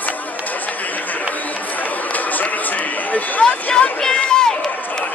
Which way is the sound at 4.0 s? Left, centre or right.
Centre.